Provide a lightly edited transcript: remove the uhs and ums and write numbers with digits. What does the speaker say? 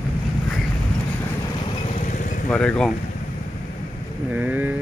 我来讲。